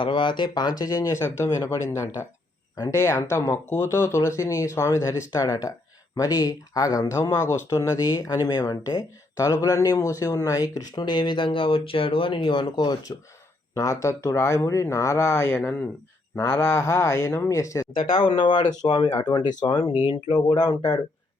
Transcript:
తర్వాతే పాంచజన్య శబ్దం వినపడిందంట. అంటే అంత మక్కువతో తులసిని స్వామి ధరిస్తాడట. మరి ఆ గంధం మాకు వస్తున్నది అని మేమంటే తలుపులన్నీ మూసి ఉన్నాయి, కృష్ణుడు ఏ విధంగా వచ్చాడు అని నీవు అనుకోవచ్చు. నాతత్తురాయముడి నారాయణన్ నారాహ అయనం యస్య, అంతటా ఉన్నవాడు స్వామి. అటువంటి స్వామి నీ ఇంట్లో కూడా ఉంటాడు.